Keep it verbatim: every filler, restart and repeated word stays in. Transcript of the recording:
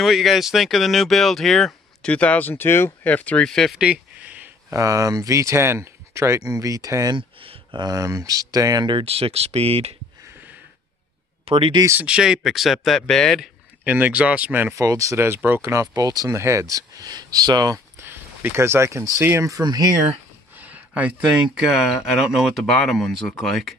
What you guys think of the new build here? two thousand two F three fifty, um, V ten, Triton V ten, um, standard six speed. Pretty decent shape except that bed and the exhaust manifolds that has broken off bolts in the heads. So, because I can see them from here, I think, uh, I don't know what the bottom ones look like.